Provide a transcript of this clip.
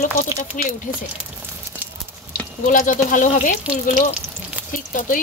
কতটা ফুলে উঠেছে। গোলা যত ভালো হবে ফুলগুলো ঠিক ততই।